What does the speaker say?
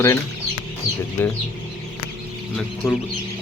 Rene. Degle. Le khul.